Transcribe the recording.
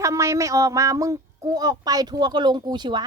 ทำไมไม่ออกมา มึงกูออกไปทัวร์ก็ลงกูสิวะ